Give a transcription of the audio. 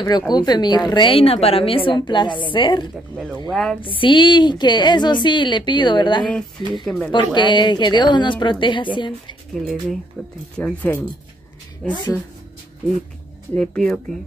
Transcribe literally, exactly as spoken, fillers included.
Se preocupe, mi reina, para mí es un placer. Que me lo guarde. Sí, que eso sí le pido, ¿verdad? Dé, sí, que me lo guarde, Porque que Dios nos proteja que, siempre. Que le dé protección, Señor. Eso, y le pido que